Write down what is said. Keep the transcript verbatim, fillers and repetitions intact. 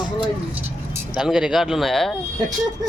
దానికి రికార్డులు ఉన్నాయా?